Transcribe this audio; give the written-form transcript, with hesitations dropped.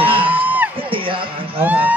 พี่ตีครับ ทางเขาทาง